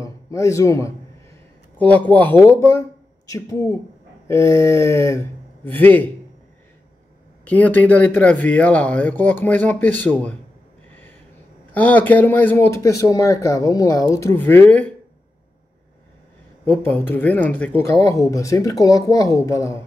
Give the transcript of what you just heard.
Mais uma. Coloco o arroba, tipo V. Quem eu tenho da letra V? Olha lá, ó, eu coloco mais uma pessoa. Ah, eu quero mais uma outra pessoa marcar. Vamos lá, outro V. Opa, outro V não, tem que colocar o arroba. Sempre coloco o arroba lá, ó.